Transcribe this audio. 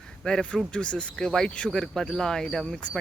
வேறு fruit ஜூஸஸ்க்கு white சுகருக்கு பதிலாக இதை மிக்ஸ்.